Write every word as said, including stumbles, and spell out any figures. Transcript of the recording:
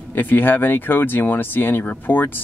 If you have any codes and you want to see any reports,